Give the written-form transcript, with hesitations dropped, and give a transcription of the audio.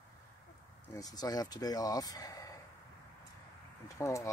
And since I have today off and tomorrow